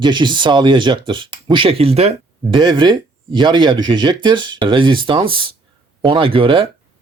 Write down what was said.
Geçişi sağlayacaktır. Bu şekilde devri yarıya düşecektir. Rezistans ona göre.